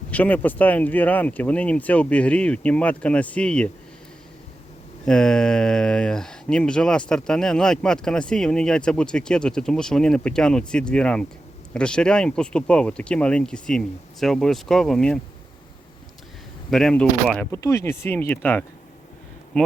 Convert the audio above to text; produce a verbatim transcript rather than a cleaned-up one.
Якщо ми поставимо дві рамки, вони нім це обігріють, нім матка насіє, е- нім бджола стартане, ну, навіть матка насіє, вони яйця будуть викидувати, тому що вони не потягнуть ці дві рамки. Розширяємо поступово такі маленькі сім'ї. Це обов'язково ми беремо до уваги. Потужні сім'ї, так.